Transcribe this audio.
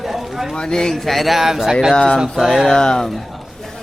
Good morning, Sairam. Sairam, Sairam.